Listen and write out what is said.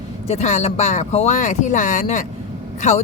จะทานลำบากเพราะว่าที่ร้านน่ะเขา